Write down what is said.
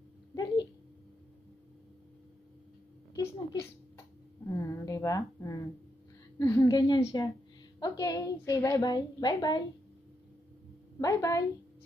Dali. Kiss na, kiss. Di ba? Ganyan siya. Okay, say bye-bye. Bye-bye. Bye-bye.